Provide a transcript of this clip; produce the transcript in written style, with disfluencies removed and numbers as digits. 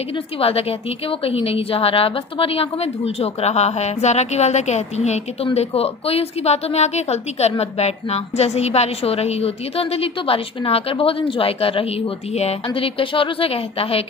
लेकिन उसकी वालदा कहती है कि वो कहीं नहीं जा रहा, बस तुम्हारी आंखों में धूल झोंक रहा है। ज़ारा की वालदा कहती है कि तुम देखो, कोई उसकी बातों में आके गलती कर मत बैठना। जैसे ही बारिश हो रही होती है तो अंदलीब तो बारिश में नहाकर बहुत इंजॉय कर रही होती है। अंदलीब का शौहर उसे कहता है।